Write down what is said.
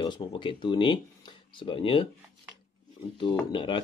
Osmo Pocket 2 ni. Sebabnya untuk nak